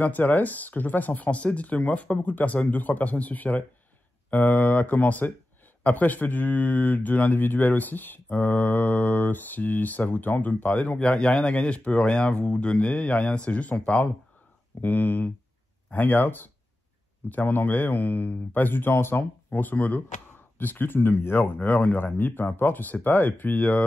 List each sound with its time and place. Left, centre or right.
0.0 s speech: left
21.5 s speech: left